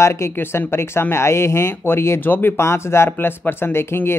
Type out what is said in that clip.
के क्वेश्चन परीक्षा में आए हैं और ये जो भी 5000 प्लस प्रश्न देखेंगे।